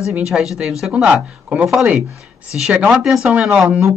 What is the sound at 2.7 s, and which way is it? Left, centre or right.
Speech, right.